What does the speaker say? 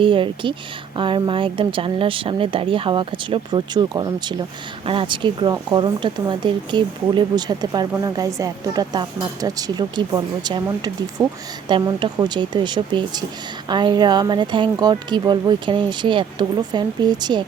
এই আর কি। আর মা একদম জানলার সামনে দাঁড়িয়ে হাওয়া খাচ্ছিলো, প্রচুর গরম ছিল। আর আজকে গরমটা তোমাদেরকে বলে বোঝাতে পারবো না গাইজ, এতটা তাপমাত্রা ছিল কি বলবো। যেমনটা ডিফু তেমনটা হোজাইতে এসেও পেয়েছি। আর মানে thank god কি বলবো, এখানে এসে এতগুলো ফ্যান পেয়েছি।